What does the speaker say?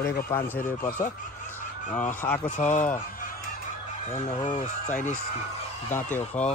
जोडेको 500 रुपियाँ पर्छ। आएको छ हेर्नुहोस्, चाइनिज दाँते ओखर।